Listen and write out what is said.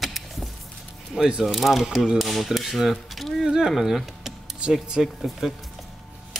No i co, mamy klucz dynamometryczny. No i jedziemy, nie? Cyk, cyk, pyk, pyk.